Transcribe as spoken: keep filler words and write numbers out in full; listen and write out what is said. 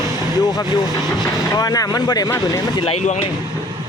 อยู่ครับอยู่ เพราะว่าน้ำมันบ่ได้มาตัวนี้มันสิไหลลวงเลย